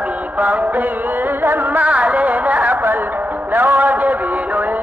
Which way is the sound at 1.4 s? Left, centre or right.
Right.